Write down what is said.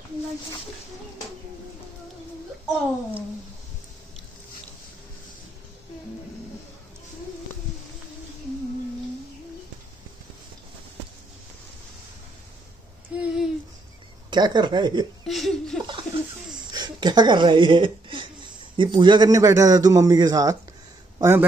क्या कर रहा है ये? क्या कर रहा है ये? ये पूजा करने बैठा था तू मम्मी के साथ और यहाँ।